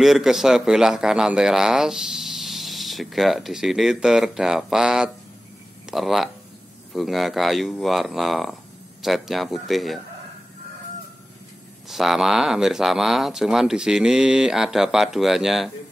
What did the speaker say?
Ke sebelah kanan teras juga di sini terdapat rak bunga kayu warna catnya putih ya. Sama, hampir sama, cuman di sini ada paduannya.